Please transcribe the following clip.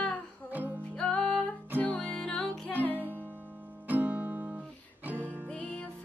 I hope you're doing okay. Lately.